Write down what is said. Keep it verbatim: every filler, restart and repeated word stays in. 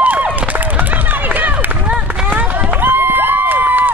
Go, Maddie, go! You're up, Matt.